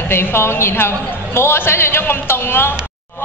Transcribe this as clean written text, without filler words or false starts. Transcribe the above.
地方，然後冇我想象中咁凍咯。